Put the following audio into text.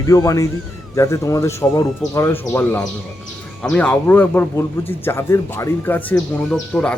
Video বানিয়ে দিই, যাতে তোমাদের সবার উপকার হয়, সবার লাভ হয়। আমি আবারও একবার বলবো যে যাদের বাড়ির কাছে বন দপ্তর।